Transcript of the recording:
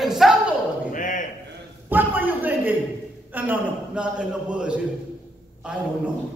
Pensando, David? What were you thinking? No, no, no, no, no puedo decir. I don't know.